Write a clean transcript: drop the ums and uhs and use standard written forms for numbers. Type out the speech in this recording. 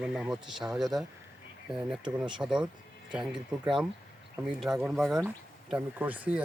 আমার নাম হচ্ছে শাহজাদা, নেত্রকোনা সদর, জাহাঙ্গীরপুর গ্রাম। আমি ড্রাগন বাগান এটা আমি করছি।